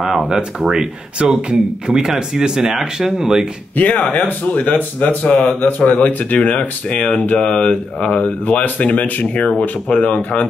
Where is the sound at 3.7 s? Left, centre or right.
Left.